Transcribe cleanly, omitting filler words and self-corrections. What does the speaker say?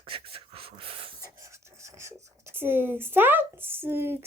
쓱싹 쓱.